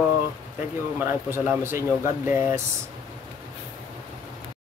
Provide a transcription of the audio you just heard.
Thank you. Maraming po salamat sa inyo. God bless.